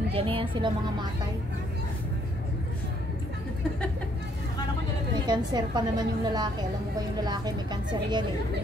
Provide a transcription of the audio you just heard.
Diyan na yan sila mga matay. May cancer pa naman yung lalaki. Alam mo ba yung lalaki may cancer yan eh.